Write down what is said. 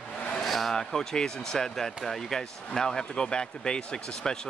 Coach Hazen said that you guys now have to go back to basics, especially.